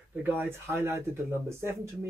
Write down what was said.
The guides highlighted the number 7 to me.